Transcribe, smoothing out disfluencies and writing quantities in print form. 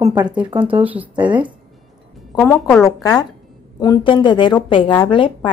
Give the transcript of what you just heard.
Compartir con todos ustedes cómo colocar un tendedero pegable.